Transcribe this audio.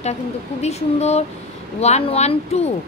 এটা কিন্তু খুবই সুন্দর। 112।